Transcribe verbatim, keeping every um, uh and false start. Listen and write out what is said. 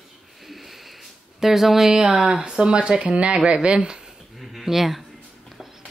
There's only uh, so much I can nag, right, Vin? Mm-hmm. Yeah.